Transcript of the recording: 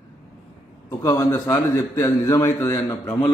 ఒక 100 సార్లు చెప్తే అది నిజమవుతుంది అన్న భ్రమలో.